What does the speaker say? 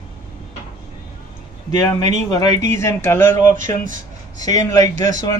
There are many varieties and color options, same like this one.